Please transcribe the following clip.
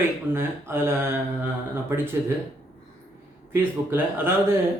ஒன்று அதில் நான் படித்தது ஃபேஸ்புக்கில். அதாவது.